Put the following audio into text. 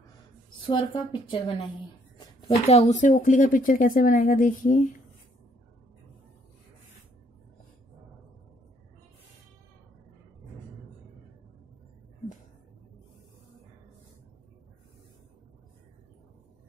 स्वर का पिक्चर बनाइए। तो बच्चा उसे ओखली का पिक्चर कैसे बनाएगा देखिए।